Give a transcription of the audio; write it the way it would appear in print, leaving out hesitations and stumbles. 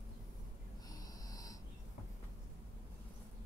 (no speech)